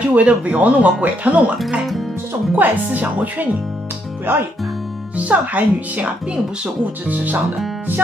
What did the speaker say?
就会得勿要侬个，掼脱侬个。哎，这种怪思想，我劝你不要有啊。上海女性啊，并不是物质至上的。相。